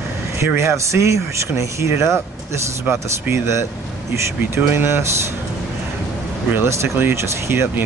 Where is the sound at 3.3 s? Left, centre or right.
Right.